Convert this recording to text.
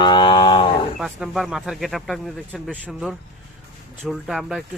এই যে 5 নাম্বার, মাথার গেট আপটা কিন্তু দেখছেন বেশ সুন্দর। ঝুলটা আমরা একটু।